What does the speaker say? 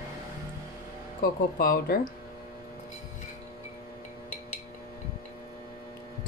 Cocoa powder.